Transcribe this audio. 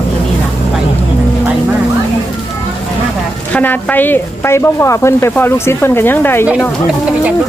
นี่ล่ะไปไปมาก มากอะ ขนาดไปบ่พอเพิ่นไปพอลูกศิษย์เพิ่นก็ยังได้อยู่เนาะ